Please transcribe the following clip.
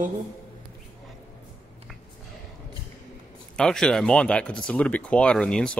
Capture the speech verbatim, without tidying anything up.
I actually don't mind that because it's a little bit quieter on the inside.